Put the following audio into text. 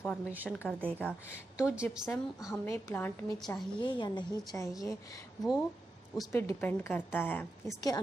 Formation कर देगा। तो जिप्सम हमें प्लांट में चाहिए या नहीं चाहिए वो उस पर डिपेंड करता है। इसके।